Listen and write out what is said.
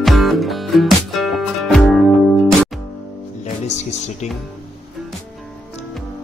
Ladies की sitting.